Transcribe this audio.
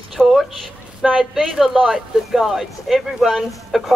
Torch, may it be the light that guides everyone across.